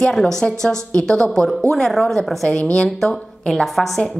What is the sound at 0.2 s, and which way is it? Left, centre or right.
A woman's voice, centre.